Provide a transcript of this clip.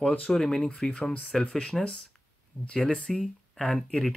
Also remaining free from selfishness, jealousy and irritation.